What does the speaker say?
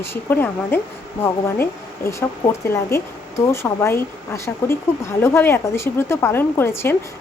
বেশি করে আমাদের ভগবানের এইসব করতে লাগে। তো সবাই আশা করি খুব ভালোভাবে একাদশী ব্রত পালন করেছেন।